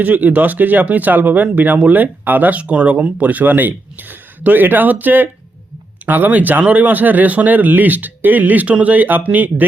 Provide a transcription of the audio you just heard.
10 KG আপনি চাল পাবেন বিনামূল্যে, আদার্স কোনো রকম পরিষেবা নেই। তো এটা হচ্ছে আগামী জানুয়ারি মাসের রেশনের লিস্ট। এই লিস্ট অনুযায়ী আপনি।